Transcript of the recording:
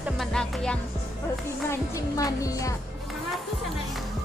Teman aku yang hobi mancing mania. 500 anak ini.